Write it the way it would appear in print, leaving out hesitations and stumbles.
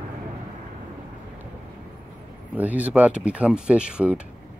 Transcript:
But he's about to become fish food.